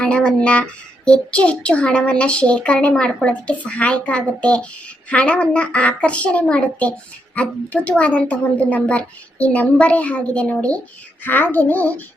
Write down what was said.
ಹಣವನ್ನು, ಹೆಚ್ಚು ಹೆಚ್ಚು ಹಣವನ್ನು ಶೇಖರಣೆ ಮಾಡ್ಕೊಳ್ಳೋದಕ್ಕೆ ಸಹಾಯಕ ಆಗುತ್ತೆ. ಹಣವನ್ನು ಆಕರ್ಷಣೆ ಮಾಡುತ್ತೆ. ಅದ್ಭುತವಾದಂಥ ಒಂದು ನಂಬರ್. ಈ ನಂಬರೇ ಆಗಿದೆ ನೋಡಿ. ಹಾಗೆಯೇ.